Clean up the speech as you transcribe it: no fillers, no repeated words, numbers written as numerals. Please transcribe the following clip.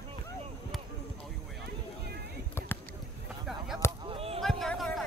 Oh, you're way off. Yep. I'm here.